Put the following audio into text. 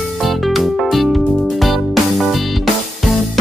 (no speech)